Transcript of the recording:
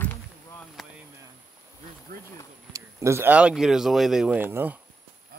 We went the wrong way, man. There's bridges over here. There's alligators the way they went, no?